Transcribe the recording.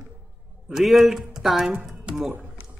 Real time mode.